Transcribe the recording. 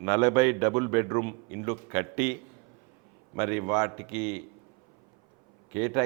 40 double bedroom ఇండ్లు కట్టి మరి వాటికి.